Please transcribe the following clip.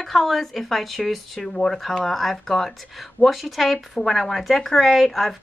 Colors if I choose to watercolor. I've got washi tape for when I want to decorate. I've